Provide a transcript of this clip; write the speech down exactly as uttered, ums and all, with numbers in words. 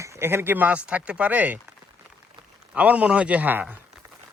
এখানে কি মাছ থাকতে পারে? আমার মনে হয় যে হ্যাঁ।